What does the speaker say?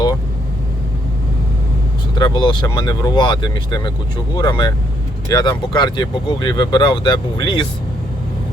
Що треба було ще маневрувати між тими кучугурами. Я там по карті, по гуглі вибирав, де був ліс.